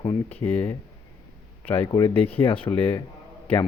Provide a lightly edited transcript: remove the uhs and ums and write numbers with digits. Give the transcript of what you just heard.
এখন খেয়ে ট্রাই করে দেখি আসলে কেমন।